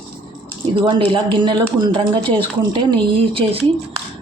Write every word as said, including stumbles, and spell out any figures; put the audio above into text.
ఇదిగోండి, ఇలా గిన్నెలో గుండ్రంగా చేసుకుంటే నెయ్యి చేసి.